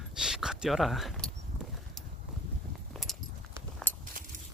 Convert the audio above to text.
실컷 뛰어라.